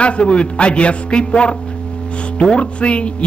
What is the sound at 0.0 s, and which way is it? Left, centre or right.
A man's voice, left.